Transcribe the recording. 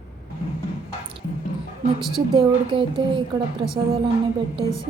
Next దేవుడికి అయితే ఇక్కడ ప్రసాదాలన్నీ పెట్టేసి.